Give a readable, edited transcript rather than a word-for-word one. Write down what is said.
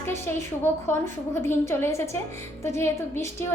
আজকে সেই শুভক্ষণ শুভ দিন চলে এসেছে। তো যেহেতু বৃষ্টি।